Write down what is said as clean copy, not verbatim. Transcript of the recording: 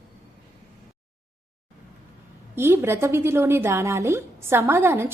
ఈ వ్రత విధిలోని దానాలే సమాధానం.